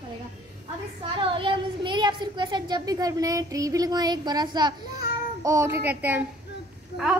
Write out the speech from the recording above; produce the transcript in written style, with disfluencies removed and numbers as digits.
पड़ेगा। अब ये सारा हो गया। मेरी आपसे रिक्वेस्ट है, जब भी घर बनाए ट्री भी लगवाएं एक बड़ा सा, और क्या कहते हैं आप।